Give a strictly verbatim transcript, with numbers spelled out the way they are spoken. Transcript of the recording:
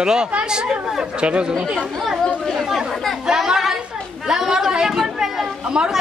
ચલો ચલો ચલો. અમારું.